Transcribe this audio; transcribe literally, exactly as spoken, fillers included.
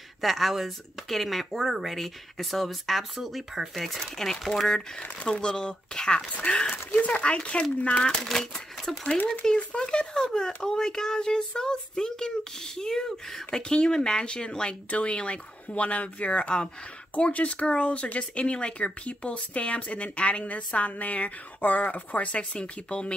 That I was getting my order ready, and so it was absolutely perfect. And I ordered the little caps. These are, I cannot wait to play with these. Look at them. Oh my gosh, they're so stinking cute. Like, can you imagine like doing like one of your um gorgeous girls or just any like your people stamps and then adding this on there? Or of course I've seen people make